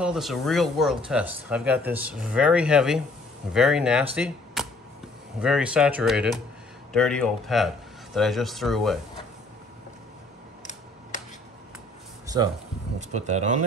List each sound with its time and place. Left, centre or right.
0.0 s speech: centre
12.3 s a sound: centre
13.1 s speech: right